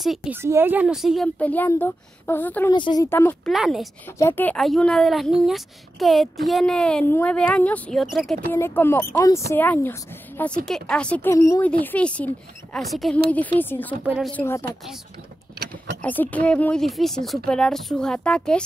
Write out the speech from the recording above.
Si ellas nos siguen peleando, nosotros necesitamos planes, ya que hay una de las niñas que tiene 9 años y otra que tiene como 11 años. Así que es muy difícil, así que es muy difícil superar sus ataques. Así que es muy difícil superar sus ataques.